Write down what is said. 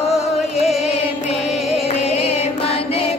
ये मेरे मन।